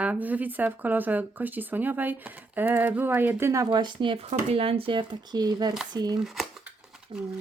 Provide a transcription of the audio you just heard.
Żywica w kolorze kości słoniowej była jedyna właśnie w Hobbylandzie w takiej wersji.